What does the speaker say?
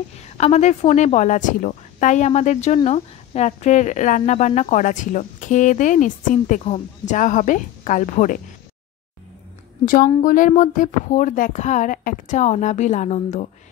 আমাদের ফোনে বলা ছিল, তাই আমাদের জন্য রাত্রের রান্না বান্না করা ছিল। খেয়ে দিয়ে নিশ্চিন্তে ঘুম, যা হবে কাল ভোরে। জঙ্গলের মধ্যে ভোর দেখার একটা অনাবিল আনন্দ।